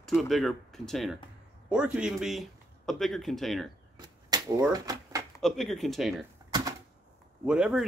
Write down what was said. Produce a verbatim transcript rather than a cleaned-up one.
to a bigger container. Or it could even be a bigger container or a bigger container. Whatever it